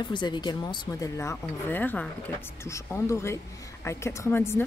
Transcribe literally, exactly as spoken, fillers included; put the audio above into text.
Vous avez également ce modèle-là en vert avec la petite touche en doré à quatre-vingt-dix-neuf.